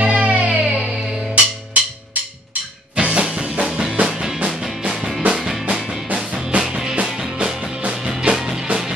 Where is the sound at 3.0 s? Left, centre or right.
Right.